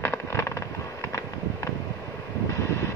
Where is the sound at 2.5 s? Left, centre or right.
Left.